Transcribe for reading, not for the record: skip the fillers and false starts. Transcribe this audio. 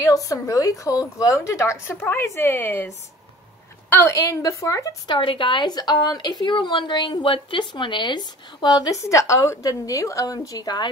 Some really cool glow-in-the-dark surprises. Oh, and before I get started, guys, if you were wondering what this one is, well, this is the new OMG guy.